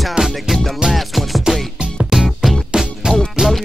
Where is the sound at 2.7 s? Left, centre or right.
Right.